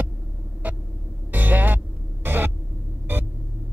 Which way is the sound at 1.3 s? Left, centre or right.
Right.